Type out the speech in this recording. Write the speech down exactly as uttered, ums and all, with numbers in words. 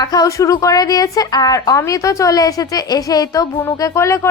মাখাও শুরু করে দিয়েছে। আর অমিতও চলে এসেছে, এসেই তো বুনুকে কোলে।